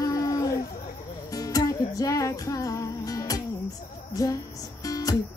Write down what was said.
Cracker Jack cries just to.